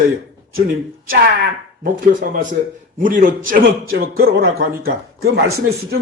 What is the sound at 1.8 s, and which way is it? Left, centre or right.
A man's voice, right.